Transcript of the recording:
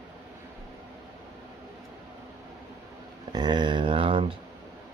And